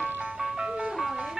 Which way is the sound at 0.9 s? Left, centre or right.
Centre.